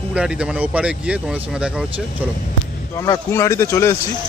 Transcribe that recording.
কুকড়াহাটিতে মানে ওপারে গিয়ে তোমাদের সঙ্গে দেখা হচ্ছে, চলো। তো আমরা কুকড়াহাটিতে চলে এসেছি।